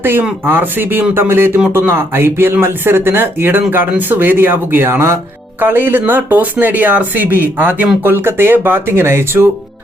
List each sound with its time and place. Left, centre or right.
0.4 s speech: right